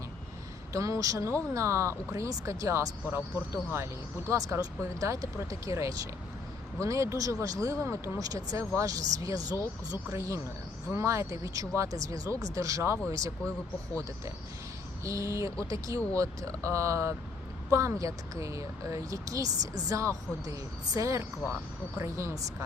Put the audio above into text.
Тому, шановна українська діаспора в Португалії, будь ласка, розповідайте про такі речі. Вони є дуже важливими, тому що це ваш зв'язок з Україною. Ви маєте відчувати зв'язок з державою, з якої ви походите. І отакі от пам'ятки, якісь заходи, церква українська.